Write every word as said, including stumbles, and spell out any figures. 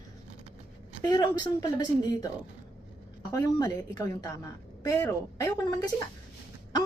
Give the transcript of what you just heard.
Pero ang gusto mong palabasin dito, ako yung mali, ikaw yung tama. Pero, ayoko naman kasi nga, ang